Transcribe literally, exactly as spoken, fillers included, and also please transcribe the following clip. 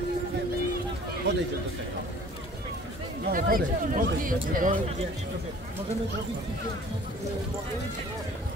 Podejdź do tego. No, podejdź, podejdź do niego. Możemy zrobić zdjęcie.